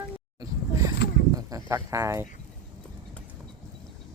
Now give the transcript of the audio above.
ทักทาย